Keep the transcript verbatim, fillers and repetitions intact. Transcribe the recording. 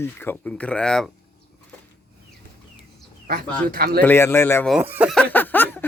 ขอบคุณครับ ไปซื้อทำเลย เปลี่ยนเลยแหละผม